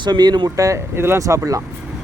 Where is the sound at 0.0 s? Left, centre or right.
Right.